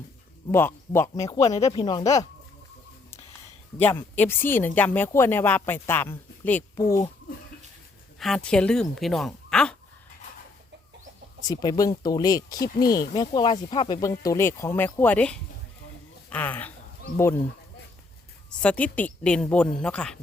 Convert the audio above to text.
บอกแม่ครัวในเด้อพี่น้องเด้อ ย้ำ FC น่ะย้ำแม่ครัวเนี่ยว่าไปตามเลขปู หาเทียลืมพี่น้อง เอ้า สิไปเบิ่งตัวเลขคลิปนี้แม่ครัวว่าสิพาไปเบิ่งตัวเลขของแม่ครัวเด้ บน สถิติเด่นบนเนาะค่ะ